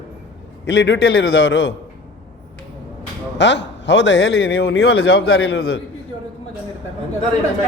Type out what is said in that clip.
ಇಲ್ಲಿ ಡ್ಯೂಟಿಯಲ್ಲಿರೋದು ಅವರು? ಹಾಂ, ಹೌದಾ? ಹೇಳಿ ನೀವು, ನೀವಲ್ಲ ಜವಾಬ್ದಾರಿ ಇರೋದು. ತುಂಬ ಜನ ಇರ್ತಾರೆ.